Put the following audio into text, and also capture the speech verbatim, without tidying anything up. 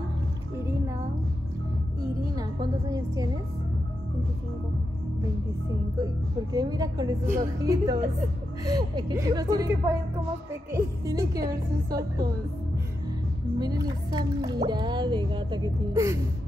Irina. Irina, ¿cuántos años tienes? veinticinco. veinticinco. ¿Y por qué miras con esos ojitos? Es que, chicos, porque tienen, parezco más pequeña. Tienen que ver sus ojos. Miren esa mirada de gata que tiene.